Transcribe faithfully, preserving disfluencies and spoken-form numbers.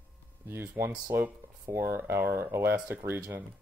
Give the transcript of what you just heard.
Use one slope for our elastic region.